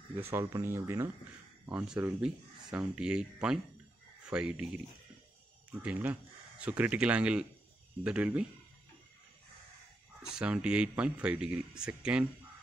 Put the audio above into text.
இதை solve பண்ணீங்க அப்படின்னா answer will be 78.5 degree. ஓகேங்களா? So critical angle, that will be 78.5 degree. Second.